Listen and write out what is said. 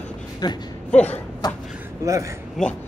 3, 4, 5, 11, 1.